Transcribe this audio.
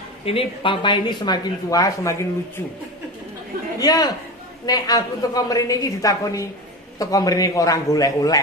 Ini papa ini semakin tua semakin lucu. Ya, nek aku teko mrene iki ditakoni, teko mrene kok ora golek oleh.